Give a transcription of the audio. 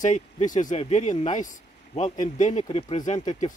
Say this is a very nice, well, endemic representative.